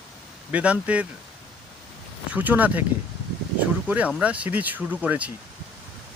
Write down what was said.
বেদান্তের সূচনা থেকে শুরু করে আমরা সিরিজ শুরু করেছি।